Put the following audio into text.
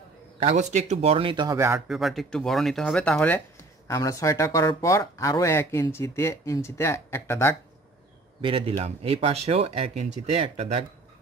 কাগজটি একটু বড় নিতে হবে, আর্ট পেপারটি একটু বড় নিতে হবে। তাহলে আমরা 6টা করার পর আরও 1 ইঞ্চিতে একটা দাগ বেড়ে দিলাম, এই পাশেও 1 ইঞ্চিতে একটা দাগ।